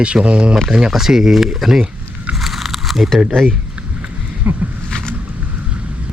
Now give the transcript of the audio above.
Yung mata niya kasi ano eh, may third eye.